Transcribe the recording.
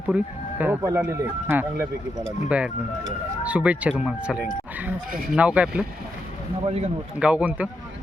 पूर्वी का? हो, पळालेले. चांगल्यापैकी पळाले. बर बर शुभेच्छा तुम्हाला. चला, नाव काय आपलं? नबाजी गणवट. गाव कोणतं?